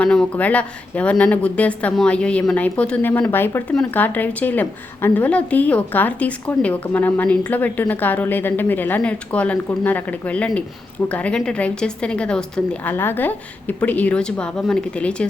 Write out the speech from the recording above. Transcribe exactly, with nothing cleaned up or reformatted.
మనం ఒకవేళ ఎవరినన్నా గుద్దేస్తామో, అయ్యో ఏమైనా అయిపోతుందేమో అని భయపడితే మనం కార్ డ్రైవ్ చేయలేం. అందువల్ల తీ ఒక కార్ తీసుకోండి. ఒక మనం మన ఇంట్లో పెట్టున్న కారు, లేదంటే మీరు ఎలా నేర్చుకోవాలనుకుంటున్నారు అక్కడికి వెళ్ళండి. ఒక అరగంట డ్రైవ్ చేస్తేనే కదా వస్తుంది. అలాగే ఇప్పుడు ఈరోజు బాబా మనకి తెలియచేస్తున్నారు.